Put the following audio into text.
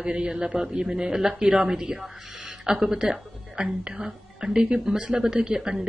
नहीं अल्लाह पाक, ये मैंने अल्लाह की राह में दिया। आपको पता है अंडे के मसला पता है कि अंडे।